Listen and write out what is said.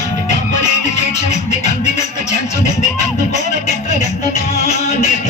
ఆపలేని స్వేచ్ఛ ఉంది, అందినంత ఛాన్స్ ఉంది, అందుకోర పుత్ర రత్నమా.